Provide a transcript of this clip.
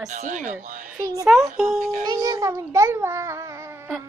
Singer. Singer. Singer kami dalawa.